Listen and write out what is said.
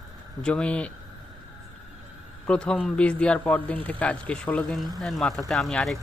জমি প্রথম বীজ দেওয়ার পর দিন থেকে আজকে 16 দিনের মাথাতে আমি আরেক।